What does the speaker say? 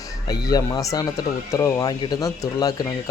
ஐயா மாசாணத்திட்ட உத்தரவு வாங்கிட்டு தான் திருவிழாக்கு நாங்கள்.